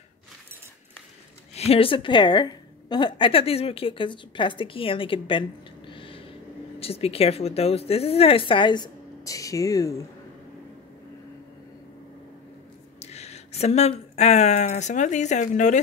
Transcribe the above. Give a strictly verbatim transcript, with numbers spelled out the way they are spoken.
Here's a pair. I thought these were cute 'cause it's plasticky and they could bend. Just be careful with those. This is a size two. Some of, uh, some of these I've noticed.